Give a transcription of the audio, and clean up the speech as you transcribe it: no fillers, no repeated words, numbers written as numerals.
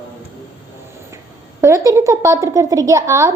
ವೃತ್ತಿನಿರತ ಪತ್ರಕರ್ತರಿಗೆ 6.